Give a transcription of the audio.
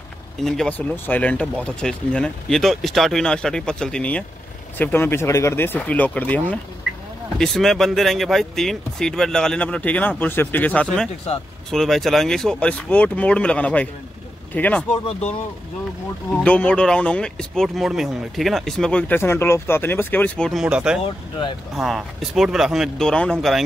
Engine के पास सुन लो, silent है, बहुत अच्छा इंजन है। ये तो स्टार्ट हुई ना स्टार्ट हुई पता चलती नहीं है। स्विफ्ट हमने पीछे खड़ी कर दी, स्विफ्ट भी लॉक कर दी हमने। इसमें बंदे रहेंगे भाई 3, सीट बेल्ट लगा लेना अपना, ठीक है ना, पूरी सेफ्टी के साथ में। सूरज भाई चलाएंगे इसको, और स्पोर्ट मोड में लगाना भाई, ठीक है ना। स्पोर्ट में दोनों जो मोड, वो दो मोड और राउंड होंगे, स्पोर्ट मोड में होंगे, ठीक है ना। इसमें कोई traction control of तो आता नहीं, बस केवल स्पोर्ट मोड आता है। हाँ, स्पोर्ट में रखेंगे, 2 राउंड हम कराएंगे।